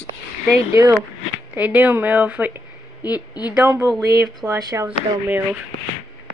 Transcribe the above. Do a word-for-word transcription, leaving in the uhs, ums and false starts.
They do. They do move. You, you don't believe plush elves don't move.